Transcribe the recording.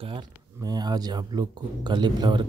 नमस्कार, मैं आज आप लोग को कॉलीफ्लावर।